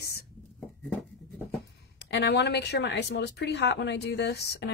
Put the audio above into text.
And I want to make sure my isomalt is pretty hot when I do this, and